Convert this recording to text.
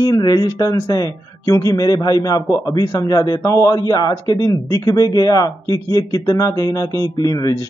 Resistance है, क्योंकि मेरे भाई मैं आपको अभी समझा देता हूं और ये आज के दिन दिख भी गया कि ये कितना कहीं ना कहीं क्लीन रेजिस्टेंस।